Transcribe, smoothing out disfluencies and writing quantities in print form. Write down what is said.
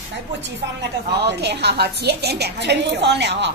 来不及放那个花盆。 OK，好好，切一点点，全部放了哦。